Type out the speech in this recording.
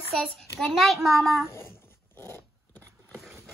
Says, good night, Mama.